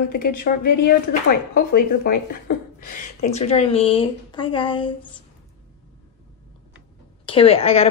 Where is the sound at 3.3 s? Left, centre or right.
Centre.